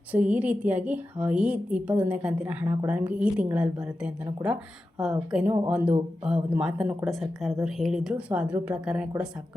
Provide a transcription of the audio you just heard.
So ಈ ರೀತಿಯಾಗಿ ಈ 21ನೇ ಕಂತಿನ ಹಣ ಕೂಡ ನಿಮಗೆ ಈ ತಿಂಗಳಲ್ಲಿ ಬರುತ್ತೆ ಅಂತಲೂ ಕೂಡ ಏನೋ ಒಂದು ಮಾತನ್ನು ಕೂಡ ಸರ್ಕಾರದವ್ರು ಹೇಳಿದರು. ಸೊ ಅದ್ರ ಪ್ರಕಾರನೇ ಕೂಡ ಸಾಕಷ್ಟು.